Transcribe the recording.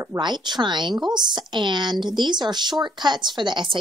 Right triangles, and these are shortcuts for the